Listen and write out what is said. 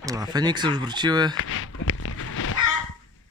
A Feniksy już wróciły.